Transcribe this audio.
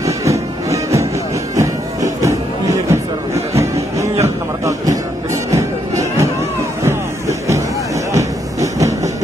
In yar kamaradaada bas.